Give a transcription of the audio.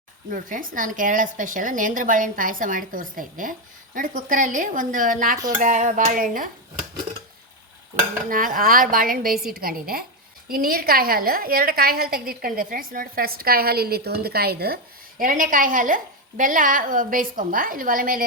ನೋಡಿ ಫ್ರೆಂಡ್ಸ್, ನಾನು ಕೇರಳ ಸ್ಪೆಷಲ್ ನೇಂದ್ರ ಬಾಳೆಹಣ್ಣು ಪಾಯಸ ಮಾಡಿ ತೋರಿಸ್ತಾ ಇದ್ದೆ. ನೋಡಿ, ಕುಕ್ಕರಲ್ಲಿ ಒಂದು 4 ಬಾಳೆಹಣ್ಣು, 6 ಬಾಳೆಹಣ್ಣು ಬೇಯಿಸಿ ಇಟ್ಕೊಂಡಿದ್ದೆ. ಈ ನೀರು ಕಾಯಿ ಹಾಲು, 2 ಕಾಯಿ ಹಾಲು ತೆಗೆದಿಟ್ಕೊಂಡಿದ್ದೆ ಫ್ರೆಂಡ್ಸ್. ನೋಡಿ, ಫಸ್ಟ್ ಕಾಯಿ ಹಾಲು ಇಲ್ಲಿತ್ತು, ಒಂದು ಕಾಯ್ದು. ಎರಡನೇ ಕಾಯಿ ಹಾಲು ಬೆಲ್ಲ ಬೇಯಿಸ್ಕೊಂಬ ಇಲ್ಲಿ ಒಲೆ ಮೇಲೆ.